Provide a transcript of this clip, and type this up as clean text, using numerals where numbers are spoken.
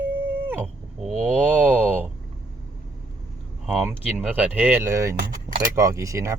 โอ้โห หอมกลิ่นมะเขือเทศเลยนะไส้กรอกกี่ชิ้นนะ